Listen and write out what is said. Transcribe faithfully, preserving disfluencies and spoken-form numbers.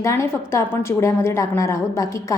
शेंगदाणे फक्त आपण चिवड्यामध्ये टाकणार आहोत, बाकी.